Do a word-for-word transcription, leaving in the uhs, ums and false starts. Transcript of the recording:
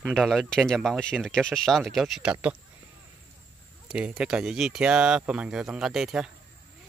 Mình đó là thiên jam bao xin là kéo sát sát là kéo chỉ cả tôi thì thế cả gì thế phần mình cái thằng đây thế.